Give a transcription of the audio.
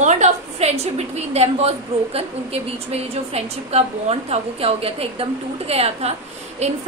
Bond of friendship between them was broken. उनके बीच में ये जो फ्रेंडशिप का बॉन्ड था वो क्या हो गया था, एकदम टूट गया था। इन